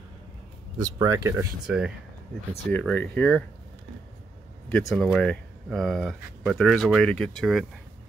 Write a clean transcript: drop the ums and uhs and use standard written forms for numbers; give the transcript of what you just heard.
This bracket, I should say, you can see it right here, gets in the way, but there is a way to get to it.